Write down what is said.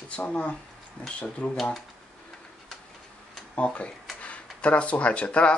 Jeszcze druga. Ok. Teraz słuchajcie, teraz.